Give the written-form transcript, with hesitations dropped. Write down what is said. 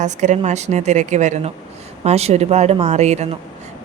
ഭാസ്കരൻ മാഷിനെ തിരക്കി വരുന്നു. മാഷ് ഒരുപാട് മാറിയിരുന്നു.